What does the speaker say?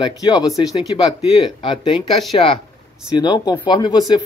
Aqui, ó, vocês têm que bater até encaixar. Senão, conforme você